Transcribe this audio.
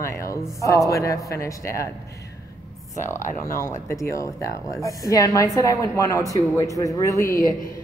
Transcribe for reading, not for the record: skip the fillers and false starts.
Miles. That's what I finished at. So I don't know what the deal with that was. Yeah, and mine said I went 102, which was really.